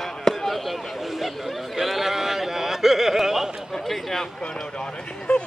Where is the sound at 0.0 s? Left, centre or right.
Centre.